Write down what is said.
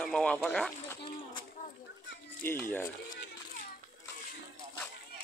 Mau apa, Kak? Iya.